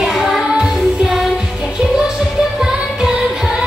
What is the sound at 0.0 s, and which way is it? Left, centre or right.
Child singing, centre.